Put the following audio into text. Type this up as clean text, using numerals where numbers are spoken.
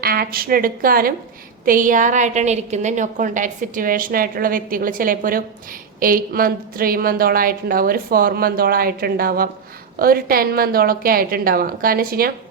Action എടുക്കാനും തയ്യാറായിട്ടാണ് ഇരിക്കുന്നത്. No contact situation ആയിട്ടുള്ള വ്യക്തികൾ ചിലപ്പോൾ ഒരു 8 മന്ത് 3 മന്തോളായിട്ടുണ്ടാവും, ഒരു 4 മന്തോളായിട്ടുണ്ടാവാം, ഒരു 10 മന്തോളൊക്കെ ആയിട്ടുണ്ടാവാം. കാരണം വെച്ച് കഴിഞ്ഞാൽ